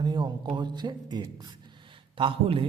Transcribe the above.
অঙ্ক হচ্ছে এক্স। তাহলে।